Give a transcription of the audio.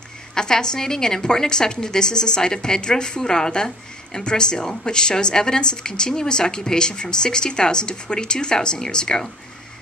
A fascinating and important exception to this is the site of Pedra Furada in Brazil, which shows evidence of continuous occupation from 60,000 to 42,000 years ago.